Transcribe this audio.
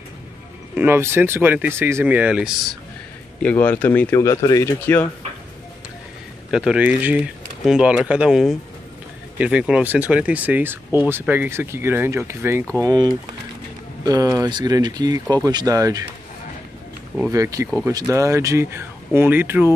946 ml. E agora também tem o Gatorade aqui, ó. Gatorade, $1 cada um. Ele vem com 946. Ou você pega isso aqui grande, ó, que vem com esse grande aqui, qual quantidade? Vamos ver aqui qual quantidade. 1 litro.